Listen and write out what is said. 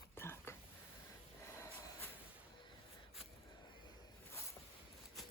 Так.